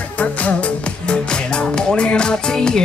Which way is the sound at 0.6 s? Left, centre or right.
Left.